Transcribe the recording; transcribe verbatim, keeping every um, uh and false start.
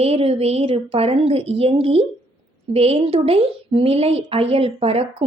வேறு வேறு பரந்து இயங்கி வேந்துடை மிளை அயல் பரக்கும்.